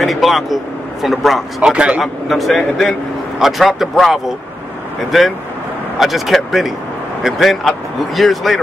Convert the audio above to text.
Benny Blanco from the Bronx. Okay. You know what I'm saying? And then I dropped the Bravo, and then I just kept Benny. And then years later,